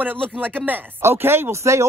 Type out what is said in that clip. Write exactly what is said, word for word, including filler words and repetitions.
Want it looking like a mess. Okay, we'll say